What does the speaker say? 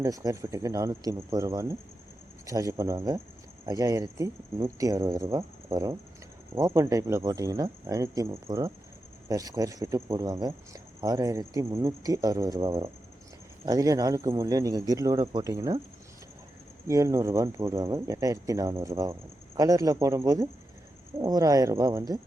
Square ஃபீட்டுக்கு 430 ரூபான்னு charge பண்ணுவாங்க. 5160 ரூபா வரும். ஓப்பன் டைப்பில் போட்டிங்கன்னா 530 ரூபா per square feet போடுவாங்க. 6360 ரூபா வரும். அதிலே 4க்கு 3லேயே நீங்கள் கிரிலோடு போட்டிங்கன்னா 700 ரூபான்னு போடுவாங்க. 8400 ரூபா வரும். கலரில் போடும்போது ஒரு 1000 ரூபா வந்து.